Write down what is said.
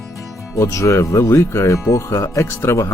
Отже, велика епоха екстравагантності.